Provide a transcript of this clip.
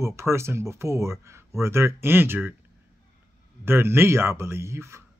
A person before where they're injured their knee, I believe.